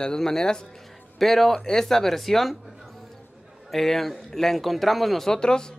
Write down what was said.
Las dos maneras, pero esta versión la encontramos nosotros.